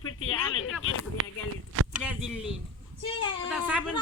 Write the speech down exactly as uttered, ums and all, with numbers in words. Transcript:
Pırtıya alırdık geri buraya gelirdik. Rezilliğin. Şey, Bu da sabun.